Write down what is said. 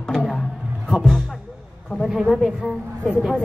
ขอบ ขอพระทัยมากเบค่ะเสด็จพ่อ